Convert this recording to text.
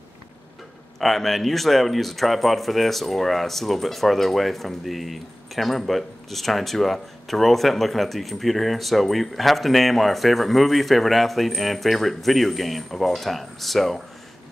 All right, man, usually I would use a tripod for this or it's a little bit farther away from the camera, but just trying to roll with it and looking at the computer here. So we have to name our favorite movie, favorite athlete, and favorite video game of all time. So